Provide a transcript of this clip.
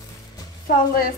Sallaya.